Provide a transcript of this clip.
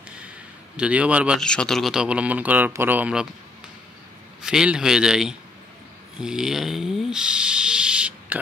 যদিও বারবার সতর্কতা অবলম্বন করার পরও আমরা ফেল হয়ে যাই।